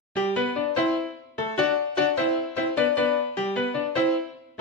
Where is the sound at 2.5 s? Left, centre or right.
Left.